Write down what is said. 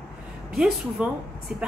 Bien souvent, c'est